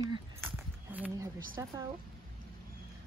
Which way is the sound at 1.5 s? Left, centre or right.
Centre.